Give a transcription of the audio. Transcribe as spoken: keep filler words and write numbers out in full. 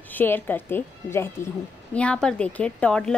Share करते रहती हूँ। यहाँ पर देखिए टॉडलर।